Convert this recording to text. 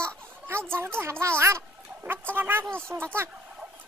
भाई जल्दी हट जा यार, बच्चे का बात नहीं सुनता क्या।